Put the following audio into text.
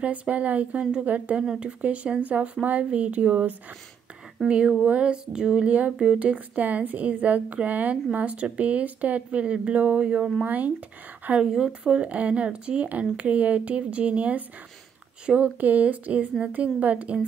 Press bell icon to get the notifications of my videos. Viewers, Julia Beautx's dance is a grand masterpiece that will blow your mind. Her youthful energy and creative genius showcased is nothing but